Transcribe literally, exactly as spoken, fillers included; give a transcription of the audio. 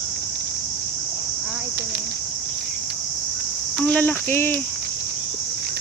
Ah, ito na yun. Ang lalaki.